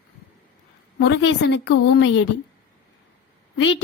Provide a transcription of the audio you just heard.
முருகேசனுக்கு ஊமையடி.